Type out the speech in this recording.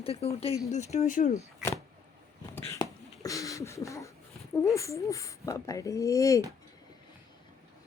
থেকে উঠে দুষ্টুমি শুরু। উফ উফ বাবা রে।